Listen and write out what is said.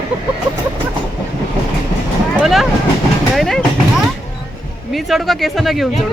हो ना? नाही नाही, मी चढू का केसांना घेऊन चढू?